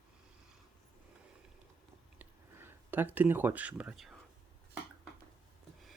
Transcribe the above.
Так ти не хочеш брати.